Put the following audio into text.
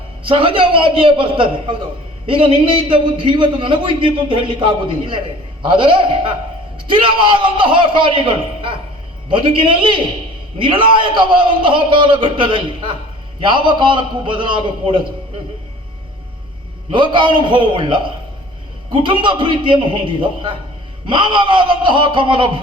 ಸಹಜವಾಗಿಯೇ ಬರ್ತದೆ. ಹೌದು. ಈಗ ನಿನ್ನೆ ಇದ್ದ ಬುದ್ಧಿ ಇವತ್ತು ನನಗೂ ಇದ್ದಿತ್ತು ಅಂತ ಹೇಳಲಿಕ್ಕೆ ಆಗುದಿಲ್ಲ. ಇಲ್ಲ ರೀ. ಆದರೆ ಸ್ಥಿರವಾದಂತಹ ಕಾರ್ಯಗಳು ಬದುಕಿನಲ್ಲಿ ನಿರ್ಣಾಯಕವಾದಂತಹ ಕಾಲಘಟ್ಟದಲ್ಲಿ ಯಾವ ಕಾಲಕ್ಕೂ ಬದಲಾಗಕೂಡದು. ಲೋಕಾನುಭವವುಳ್ಳ, ಕುಟುಂಬ ಪ್ರೀತಿಯನ್ನು ಹೊಂದಿದ ಮಾವನಾದಂತಹ ಕಮಲ.